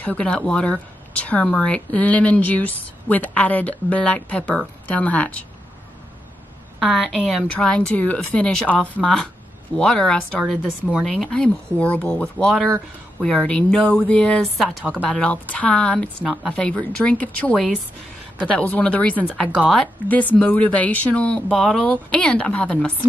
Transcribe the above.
Coconut water, turmeric, lemon juice with added black pepper down the hatch. I am trying to finish off my water I started this morning. I am horrible with water. We already know this. I talk about it all the time. It's not my favorite drink of choice, but that was one of the reasons I got this motivational bottle. And I'm having my